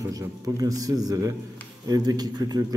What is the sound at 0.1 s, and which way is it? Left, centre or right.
A man's voice, centre.